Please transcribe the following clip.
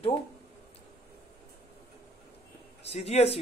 To CGS.